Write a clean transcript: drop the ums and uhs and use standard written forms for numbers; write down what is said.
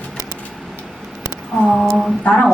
나랑.